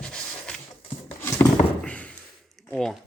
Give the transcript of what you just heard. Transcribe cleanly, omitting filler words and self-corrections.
О.